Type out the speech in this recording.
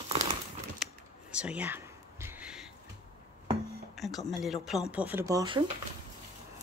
So yeah, I got my little plant pot for the bathroom.